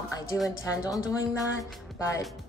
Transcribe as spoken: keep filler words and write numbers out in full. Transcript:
I do intend on doing that, but